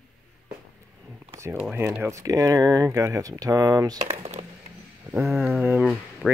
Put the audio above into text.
See a little handheld scanner. Gotta have some Toms.